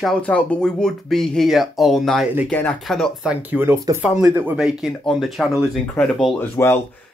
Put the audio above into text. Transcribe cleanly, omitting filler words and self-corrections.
Shout out, but we would be here all night. And again, I cannot thank you enough. The family that we're making on the channel is incredible as well.